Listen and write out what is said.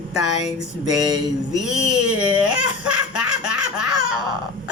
Valentine's, baby!